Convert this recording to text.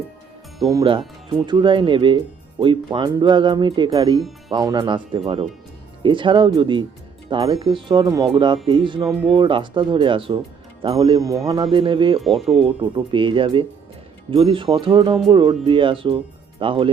তোমরা চুঁচুড়ায় নেবে ওই পান্ডুয়াগামী টেকারি পাওনা আসতে পারো। এছাড়াও যদি তারকেশ্বর মগরা 23 নম্বর রাস্তা ধরে আসো তাহলে মহানাদে নেবে অটো ও টোটো পেয়ে যাবে। যদি 17 নম্বর রোড দিয়ে আসো তাহলে।